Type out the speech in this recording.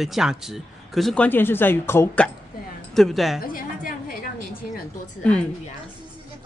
价值，可是关键是在于口感。对啊，对不对？而且它这样可以让年轻人多吃爱玉啊。